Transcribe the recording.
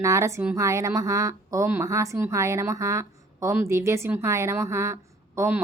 నారసింహాయ నమః. ఓం మహాసింహాయ నమః. ఓం దివ్యసింహాయ నమః. ఓం.